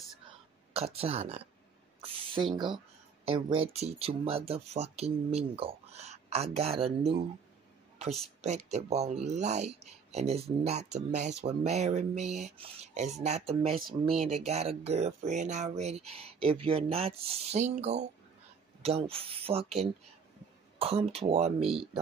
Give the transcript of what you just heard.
Katana, single and ready to motherfucking mingle. I got a new perspective on life, and it's not to mess with married men. It's not to mess with men that got a girlfriend already. If you're not single, don't fucking come toward me.